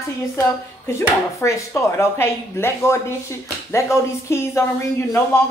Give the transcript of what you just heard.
To yourself, because you want a fresh start, okay? You let go of this shit, let go of these keys on the ring. You no longer